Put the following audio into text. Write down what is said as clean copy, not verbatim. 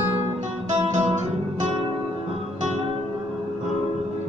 (no speech)